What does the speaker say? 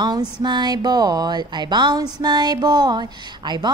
Bounce my ball, I bounce my ball, I